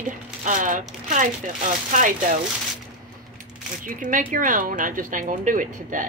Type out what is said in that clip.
pie dough, which you can make your own. I just ain't going to do it today.